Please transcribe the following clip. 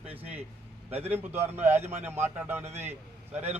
చెప్పేసి బెదిరింపు ధోరణిలో యాజమాన్యం మాట్లాడడం అనేది సరైన.